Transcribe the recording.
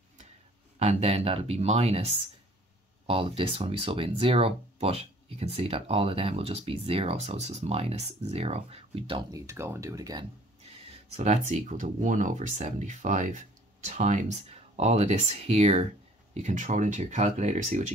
And then that'll be minus all of this when we sub in 0, but you can see that all of them will just be 0, so it's just minus 0. We don't need to go and do it again. So that's equal to 1 over 75 times all of this here. You can throw it into your calculator, see what you